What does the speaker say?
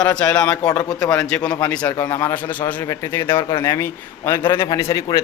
আপনারা চাইলে আমাকে অর্ডার করতে পারেন যে কোনো ফার্নিচার, কারণ আমার আসলে সরাসরি ফ্যাক্টরি থেকে দেওয়ার কারণে আমি অনেক ধরনের ফার্নিচারই করে।